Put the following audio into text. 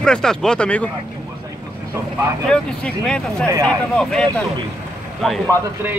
Preço das botas, amigo? Eu de 50, 60, 90. Aí.